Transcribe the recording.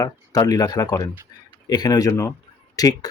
তার লীলা খেলা করেন। এখানে ওই জন্য ঠিক।